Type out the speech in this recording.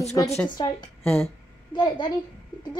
করছে। হ্যাঁ। Get it, Daddy. You can do